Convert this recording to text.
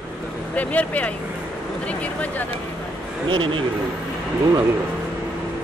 Premiere पे आई हूँ। अरे गिर मत जाना मेरे। नहीं नहीं नहीं गिरूंगा, घूम रहा घूम रहा।